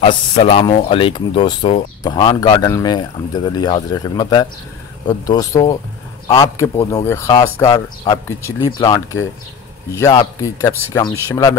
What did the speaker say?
अस्सलामुअलैकुम दोस्तों, सुहान गार्डन में अमजद अली हाजिर खिदमत है। तो दोस्तों, आपके पौधों के, ख़ासकर आपकी चिल्ली प्लांट के या आपकी कैप्सिकम शिमला।